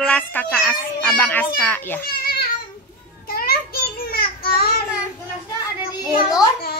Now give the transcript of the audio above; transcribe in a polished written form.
Kakak Abang Aska ya. Terus dimakan. Ada di.